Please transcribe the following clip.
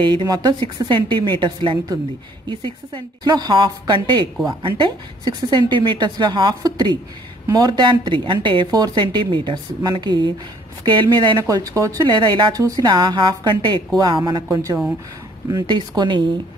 ఇది మొత్తం 6 centimetres length ఉంది. ఈ 6 సెంటీమీటర్స్లో హాఫ్ కంటే ఎక్కువ, అంటే 6 సెంటీమీటర్స్లో half 3, more than 3 అంటే 4 సెంటీమీటర్స్. మనకి స్కేల్ మీద అయినా కొలుచుకోవచ్చు, లేదా ఇలా చూసిన హాఫ్ కంటే ఎక్కువ మనకు కొంచెం తీసుకొని.